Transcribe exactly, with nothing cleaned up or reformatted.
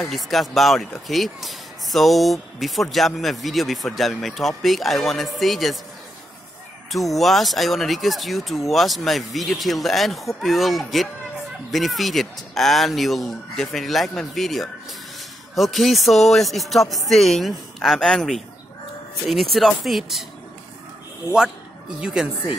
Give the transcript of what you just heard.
Discuss about it. Okay, so before jumping my video, before jumping my topic, I wanna say just to watch, I wanna request you to watch my video till the end. Hope you will get benefited and you will definitely like my video. Okay, so just stop saying I'm angry. So instead of it, what you can say?